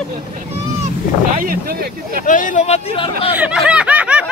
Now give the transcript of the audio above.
Cállate, aquí está. Ahí lo va a tirar.